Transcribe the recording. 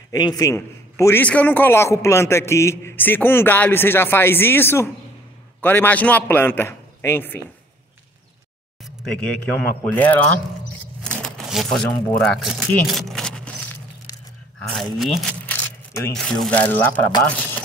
Enfim, por isso que eu não coloco planta aqui. Se com um galho você já faz isso, agora imagina uma planta. Enfim. Peguei aqui uma colher, ó. Vou fazer um buraco aqui. Aí eu enfio o galho lá pra baixo.